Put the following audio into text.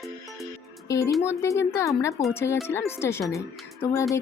এরই মধ্যে কিন্তু আমরা পৌঁছে গেছিলাম স্টেশনে। তোমরা।